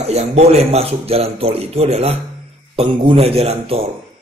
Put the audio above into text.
Yang boleh masuk jalan tol itu adalah pengguna jalan tol.